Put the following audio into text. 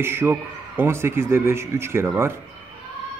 Yok. 18'de 5 3 kere var.